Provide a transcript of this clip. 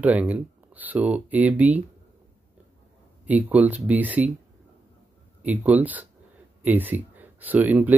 Triangle. So AB equals BC equals AC. So in place